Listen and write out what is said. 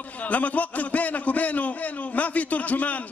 لما توقف بينك وبينه ما في ترجمان.